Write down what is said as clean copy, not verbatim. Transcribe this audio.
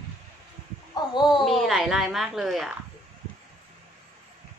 โอ้โห มีหลายลายมากเลยอ่ะ